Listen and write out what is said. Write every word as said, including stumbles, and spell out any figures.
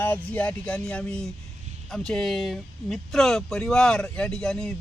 आज या ठिकाणी आम्ही आमचे मित्र परिवार या ठिकाणी.